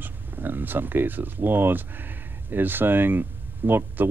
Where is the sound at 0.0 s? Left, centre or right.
Right.